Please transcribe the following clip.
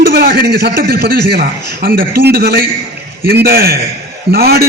தூண்டுதலாக நீங்க சட்டத்தில் பதிவு செய்யலாம். அந்த தூண்டுதலை இந்த நாடு.